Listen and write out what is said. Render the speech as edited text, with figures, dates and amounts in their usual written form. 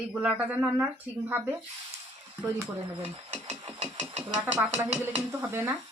এই গোলাটা যেন আপনারা ঠিকভাবে তৈরি করে নেবেন। গোলাটা পাতলা হয়ে গেলে কিন্তু হবে না।